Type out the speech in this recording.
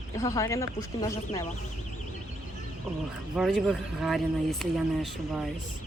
Гагаріна, Пушкіна, Жовтнева. Ох, вроде бы Гагарина, если я не ошибаюсь.